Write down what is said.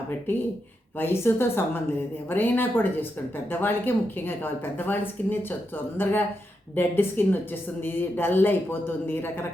కాబట్టి వయసుతో సంబంధం లేదు, ఎవరైనా కూడా చేసుకోండి. పెద్దవాళ్ళకే ముఖ్యంగా కావాలి. పెద్దవాళ్ళ స్కిన్ తొందరగా డెడ్ స్కిన్ వచ్చేస్తుంది, డల్ అయిపోతుంది, రకరకాల.